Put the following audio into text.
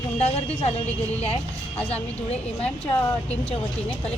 गुंडागर्दी चालवली गेलेली आहे. आज आम्ही धुळे MIMच्या टीमच्या वतीने.